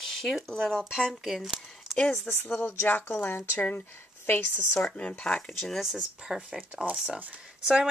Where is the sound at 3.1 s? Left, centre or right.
Left.